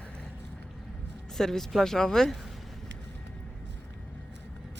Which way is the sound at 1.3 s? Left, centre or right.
Centre.